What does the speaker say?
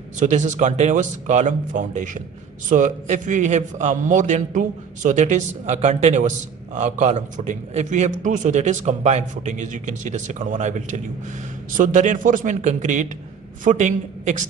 So this is continuous column foundation. So if we have more than two, so that is a continuous column footing. If we have two, so that is combined footing. As you can see, the second one I will tell you. So the reinforcement concrete footing.